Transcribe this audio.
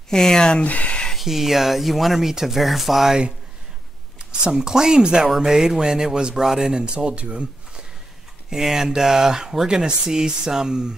And he wanted me to verify some claims that were made when it was brought in and sold to him. And we're going to see some.